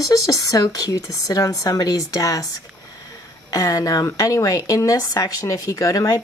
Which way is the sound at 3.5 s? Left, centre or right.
Left.